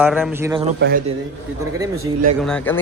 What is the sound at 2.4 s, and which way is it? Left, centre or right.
Speech, centre.